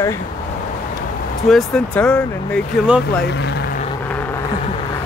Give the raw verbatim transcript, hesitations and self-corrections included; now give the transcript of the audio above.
Twist and turn and make you look like.